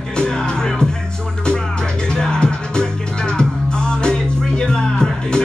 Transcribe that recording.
Real heads on the rise. Recognize. Recognize. All heads realize.